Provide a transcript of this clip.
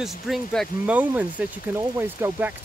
Just bring back moments that you can always go back.